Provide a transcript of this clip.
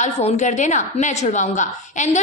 Phone कर देना, मैं छुड़वाऊंगा। इंदल।